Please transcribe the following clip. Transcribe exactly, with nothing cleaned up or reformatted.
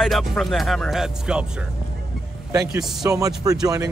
Right up from the hammerhead sculpture. Thank you so much for joining.